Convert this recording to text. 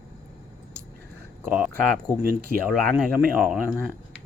เกาะคราบคุมจนเขียวล้างไงก็ไม่ออกแล้วนะฮะ